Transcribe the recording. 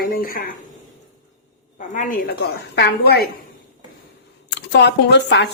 หนึ่งค่ะ ประมาณนี้แล้วก็ตามด้วย ซอสปรุงรสฝา